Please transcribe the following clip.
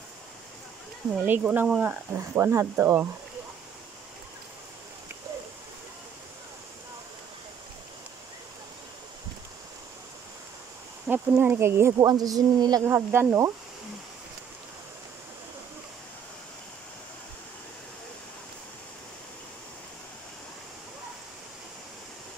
Ligo ng mga kuan hadto oh. Ngay punihan kay gihaguan sa nila hagdan no.